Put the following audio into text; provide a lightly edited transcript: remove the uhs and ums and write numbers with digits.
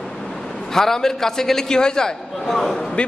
হারামের কাছে গেলে কি হয়ে যায়?